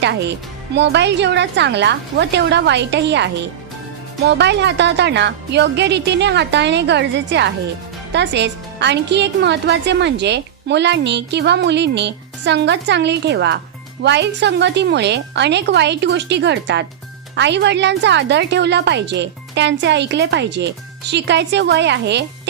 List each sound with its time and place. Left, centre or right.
0.0 s a woman's voice: right
4.3 s a woman's voice: right